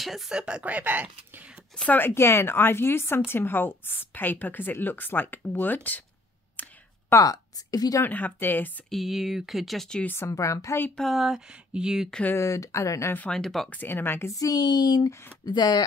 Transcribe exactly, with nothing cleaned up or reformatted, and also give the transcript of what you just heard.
Super creepy. So again, I've used some Tim Holtz paper because it looks like wood. But if you don't have this, you could just use some brown paper. You could, I don't know, find a box in a magazine. There